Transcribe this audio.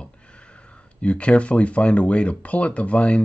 You carefully find a way to pull at the vine.